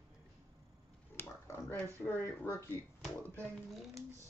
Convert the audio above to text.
Marc-Andre Fleury, rookie for the Penguins.